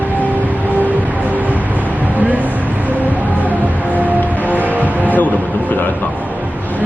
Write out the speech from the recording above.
새우를 먼저 먹길 잘했다.